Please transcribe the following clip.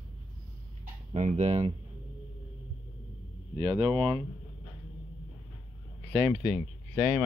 And then the other one, same thing, same.